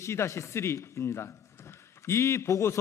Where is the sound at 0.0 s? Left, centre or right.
Left.